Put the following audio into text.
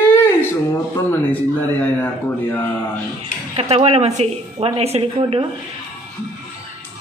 Sumuton man ni sila di ay ako di ay. Katawa naman si One Eye sa likod oh.